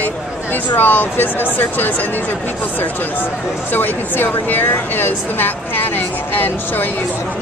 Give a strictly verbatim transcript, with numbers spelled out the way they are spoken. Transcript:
These are all business searches and these are people searches. So what you can see over here is the map panning and showing you.